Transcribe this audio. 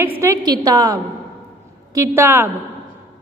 Next है किताब। किताब।